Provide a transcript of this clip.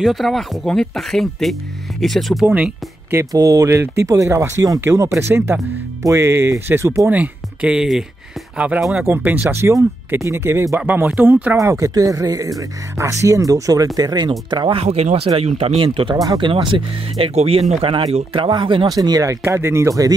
Yo trabajo con esta gente y se supone que por el tipo de grabación que uno presenta, pues se supone que habrá una compensación que tiene que ver. Vamos, esto es un trabajo que estoy haciendo sobre el terreno, trabajo que no hace el ayuntamiento, trabajo que no hace el gobierno canario, trabajo que no hace ni el alcalde ni los ediles.